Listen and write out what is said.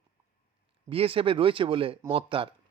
বিএসএফের রয়েছে বলে মত তার।